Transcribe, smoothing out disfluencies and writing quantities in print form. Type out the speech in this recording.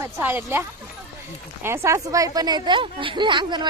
शाळेतल्या. सासूबाई पण आहेत आणि अंगणवाडी.